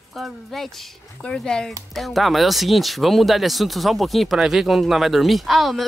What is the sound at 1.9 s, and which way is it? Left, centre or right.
Speech, centre.